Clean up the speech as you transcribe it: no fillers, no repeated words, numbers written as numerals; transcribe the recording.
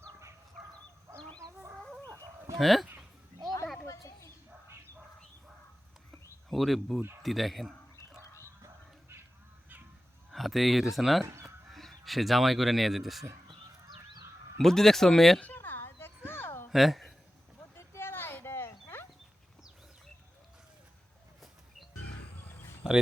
হ্যাঁ, ওরে বুদ্ধি দেখেন, হাতে হইতেছে না, সে জামাই করে নিয়ে যেতেছে। বুদ্ধি দেখছো মেয়ের? হ্যাঁ। আর।